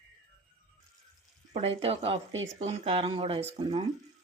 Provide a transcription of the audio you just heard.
ఇప్పుడైతే ఒక half tea spoon కారం కూడా వేసుకుందాం.